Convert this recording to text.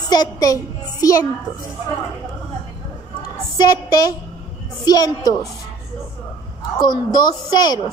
700. 700. Con dos ceros.